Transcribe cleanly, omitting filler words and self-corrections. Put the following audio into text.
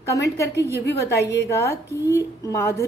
Comment करके ये भी बताइएगा कि माधुरी।